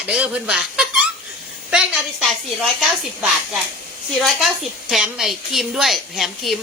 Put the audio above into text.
เด้อเพิ่นว่า แป้งนาริสา490 บาทจ้ะ490 แถมไอ้ครีมด้วย แถมครีม